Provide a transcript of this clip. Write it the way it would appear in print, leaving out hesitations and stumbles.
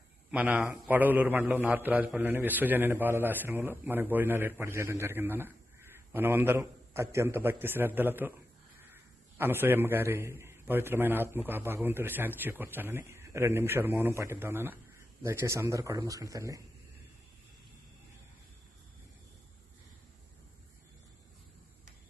మన కొడవలూరు మండలం నార్త్ రాజపల్లిలోని విశ్వజనని బాలలాశ్రమంలో మనకు భోజనాలు ఏర్పాటు చేయడం జరిగిందన్న. మనమందరం అత్యంత భక్తి శ్రద్ధలతో అనసూయమ్మ గారి పవిత్రమైన ఆత్మకు ఆ భగవంతుడు శాంతి చేకూర్చాలని 2 నిమిషాలు మౌనం పాటిద్దాం నాన్న. దయచేసి అందరూ కళ్ళు మూసుకుని తల్లి.